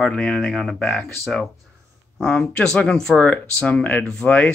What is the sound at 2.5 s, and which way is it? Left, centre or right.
Speech, centre.